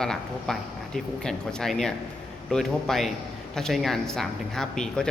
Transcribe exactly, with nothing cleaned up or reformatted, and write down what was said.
ลาดทั่วไปนะที่คู่แข่งเขาใช้เนี่ยโดยทั่วไปถ้าใช้งาน สามถึงห้า ปีก็จะ